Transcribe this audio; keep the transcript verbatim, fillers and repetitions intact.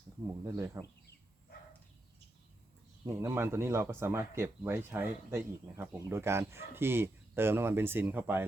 หมุนได้เลยครับ นี่น้ำมันตัวนี้เราก็สามารถเก็บไว้ใช้ได้อีกนะครับผมโดยการที่เติมน้ำมันเบนซินเข้าไป